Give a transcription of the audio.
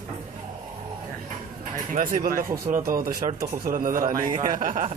वैसे ही बंदा खूबसूरत हो तो शर्ट तो खूबसूरत नजर आनी है।